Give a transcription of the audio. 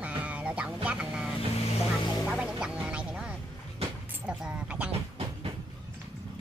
Mà lựa chọn những cái giá thành phù hợp thì đối với những dòng này thì nó được phải chăng rồi.